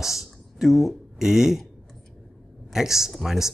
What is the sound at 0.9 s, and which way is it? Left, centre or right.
Speech, centre.